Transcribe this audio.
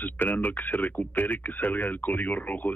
Esperando a que se recupere, que salga el código rojo.